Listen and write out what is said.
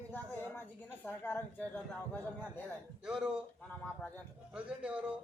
విధంగా ఏ మంచి కింద సహకారం ఇచ్చేటంత అవకాశం లేదా? ఎవరు? మన మా ప్రజెంట్. ప్రెసిడెంట్ ఎవరు?